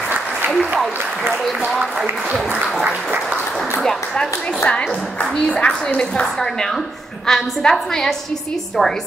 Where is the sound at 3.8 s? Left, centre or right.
Centre.